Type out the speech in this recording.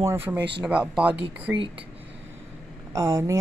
More information about Boggy Creek.